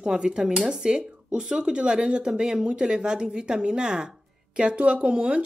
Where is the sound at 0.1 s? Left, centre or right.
Centre.